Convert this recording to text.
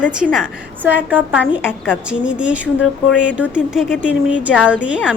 বলেছি না। So 1 cup পানি 1 কাপ চিনি দিয়ে সুন্দর করে 2-3 থেকে 3 মিনিট জাল দিয়ে আমি।